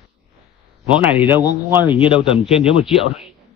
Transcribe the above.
Mẫu này thì đâu cũng có hình như đâu tầm trên dưới 1 triệu thôi.